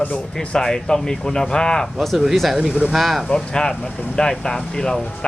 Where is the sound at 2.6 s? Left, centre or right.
Centre.